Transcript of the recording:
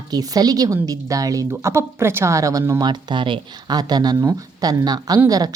ಆಕೆ ಸಲಿಗೆ ಹೊಂದಿದ್ದಾಳೆಂದು ಅಪಪ್ರಚಾರವನ್ನು ಮಾಡ್ತಾರೆ. ಆತನನ್ನು ತನ್ನ.